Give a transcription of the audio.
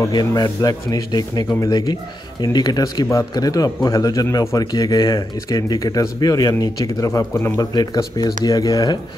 Again matte black finish देखने को मिलेगी। इंडिकेटर्स की बात करें तो आपको हेलोजन में ऑफर किए गए हैं इसके इंडिकेटर्स भी, और यहाँ नीचे की तरफ आपको नंबर प्लेट का स्पेस दिया गया है।